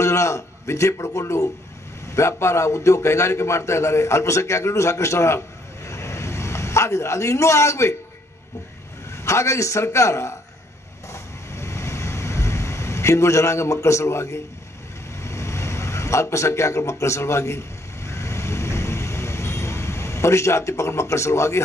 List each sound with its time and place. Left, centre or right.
0.0 s a man's voice: left
5.9 s vehicle: left
9.1 s a man's voice: left
11.1 s vehicle: left
15.1 s a sound: left